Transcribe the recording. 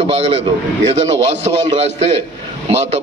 బాగలేదు. ఏదన్నా వాస్తవాలు రాస్తే మా.